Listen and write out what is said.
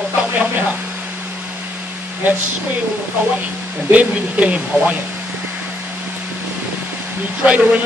Kamehameha had sway over Hawaii, and then we became Hawaiian. You try to remember.